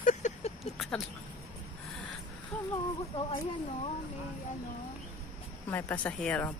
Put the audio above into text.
Oh, ayan oh, may ano. May pasahero.